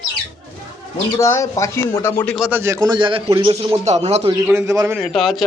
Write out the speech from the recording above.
বন্ধুরা, পাখি মোটামুটি কথা যে কোনো জায়গায় পরিবেশের মধ্যে আপনারা তৈরি করে নিতে পারবেন। এটা আছে।